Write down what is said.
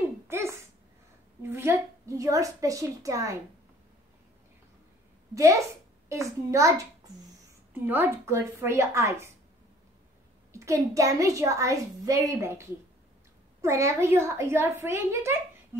This your special time. This is not good for your eyes. It can damage your eyes very badly. Whenever you are free in your time,